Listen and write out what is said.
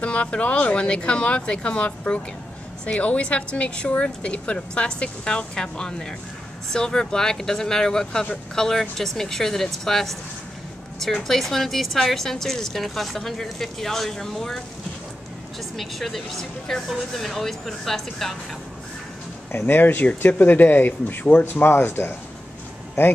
Them off at all, or when they come off, they come off broken. So you always have to make sure that you put a plastic valve cap on there. Silver, black, it doesn't matter what color, just make sure that it's plastic. To replace one of these tire sensors is going to cost $150 or more. Just make sure that you're super careful with them and always put a plastic valve cap on. And there's your tip of the day from Schwartz Mazda.